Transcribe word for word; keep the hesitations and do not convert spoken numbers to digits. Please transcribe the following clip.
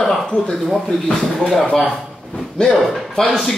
Gravar. Puta, deu uma preguiça, não vou gravar. Meu, faz o seguinte.